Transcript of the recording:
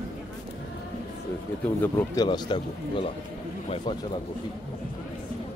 Uite unde propte la steagul ăla. Mai face la copii.